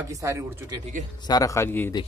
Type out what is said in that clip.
बाकी सारे उड़ चुके हैं, ठीक है, सारा खाली है। ये देखिए।